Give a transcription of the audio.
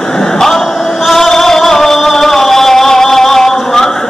الله.